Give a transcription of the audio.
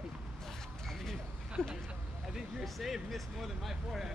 I think your save missed more than my forehand.